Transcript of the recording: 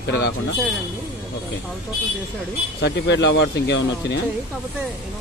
ఇక్కడ కాకుండా? చేశాడండి. ఓకే. చాలా చోట్ల చేశాడు. సర్టిఫికేట్ల అవార్డ్స్ ఇంకేమైనా వచ్చినాయా? వచ్చాయి. కాకపోతే.